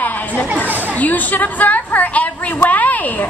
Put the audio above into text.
You should observe her every way.